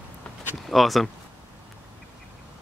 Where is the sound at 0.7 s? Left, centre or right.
Centre.